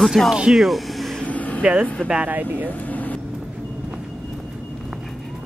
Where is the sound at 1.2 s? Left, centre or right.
Left.